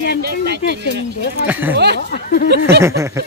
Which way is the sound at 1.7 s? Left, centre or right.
Right.